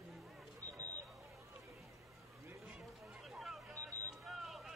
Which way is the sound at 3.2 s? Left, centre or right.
Centre.